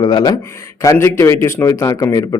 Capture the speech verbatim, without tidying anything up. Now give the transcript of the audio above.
Conjunctivitis நோய் தாக்கம் ஏற்பட்டு.